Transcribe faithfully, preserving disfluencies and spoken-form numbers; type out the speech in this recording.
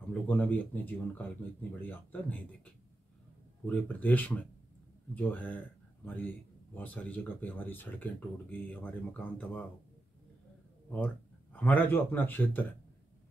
हम लोगों ने भी अपने जीवन काल में इतनी बड़ी आपदा नहीं देखी। पूरे प्रदेश में जो है हमारी बहुत सारी जगह पे हमारी सड़कें टूट गई, हमारे मकान तबाह हो, और हमारा जो अपना क्षेत्र है।